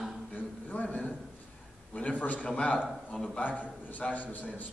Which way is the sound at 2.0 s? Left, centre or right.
Left.